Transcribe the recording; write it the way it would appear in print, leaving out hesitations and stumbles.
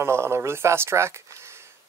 On a really fast track.